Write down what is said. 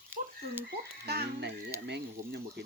ปุ๊ดกึ่งปุ๊ดกลาง ไหนอะแมงของผมยังบ่กิน